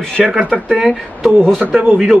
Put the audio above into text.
Share कर सकते हैं, तो हो सकता है वो वीडियो।